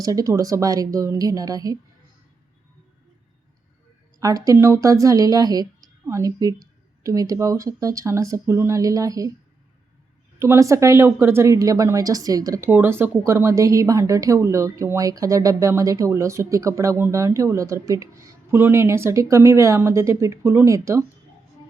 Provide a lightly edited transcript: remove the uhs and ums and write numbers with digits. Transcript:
साठी थोडंसं बारीक दळून घेणार आहे. 8 ते 9 तास झालेले आहेत आणि पीठ तुम्ही इथे पाहू शकता छान असं फुलून आलेलं आहे. तुम्हाला सकाळी लवकर जर इडल्या बनवायच्या असेल तर थोडंसं कुकरमध्येही भांडं ठेवलं किंवा एखाद्या डब्यामध्ये ठेवलं, सुती कपडा गुंडाळून ठेवलं तर पीठ फुलून येण्यासाठी कमी वेळामध्ये ते पीठ फुलून येतं.